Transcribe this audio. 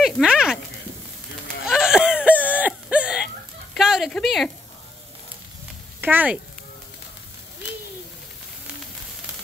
Mac. Coda, come here. Kylie.